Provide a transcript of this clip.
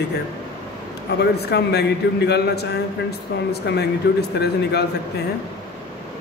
Cap. अब अगर इसका हम मैग्नीट्यूड निकालना चाहें फ्रेंड्स, तो हम इसका मैग्नीट्यूड इस तरह से निकाल सकते हैं।